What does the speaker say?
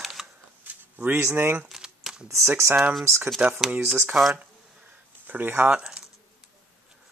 Reasoning, the 6Ms could definitely use this card. Pretty hot.